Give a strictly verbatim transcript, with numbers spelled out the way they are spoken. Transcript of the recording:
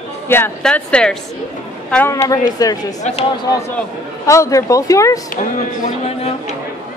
Yeah, that's theirs. I don't remember whose theirs is. That's ours also. Oh, they're both yours? Are we recording right now?